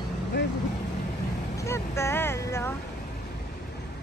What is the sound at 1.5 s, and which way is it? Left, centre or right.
Speech, centre.